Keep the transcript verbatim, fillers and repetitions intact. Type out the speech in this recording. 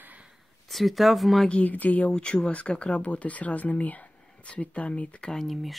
Цвета в магии, где я учу вас, как работать с разными цветами и тканями.